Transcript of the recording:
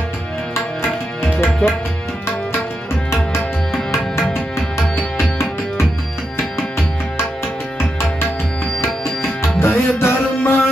Chop chop. Daya Dharma.